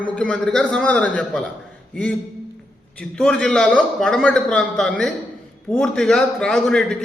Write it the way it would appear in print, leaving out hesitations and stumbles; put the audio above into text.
ముఖ్యమంత్రి గారు సమాధానం చెప్పాలి. ఈ చిత్తూరు జిల్లాలో పడమటి ప్రాంతాన్ని పూర్తిగా త్రాగునీటికి